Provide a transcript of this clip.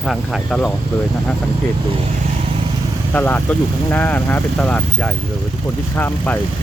ทางขายตลอดเลยนะฮะสังเกตดู ตลาดก็อยู่ข้างหน้านะฮะเป็นตลาดใหญ่เลยทุกคนที่ข้ามไป